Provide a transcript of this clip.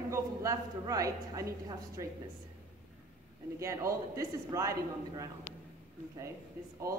Go from left to right, I need to have straightness. And again, all this is riding on the ground. Okay, this all.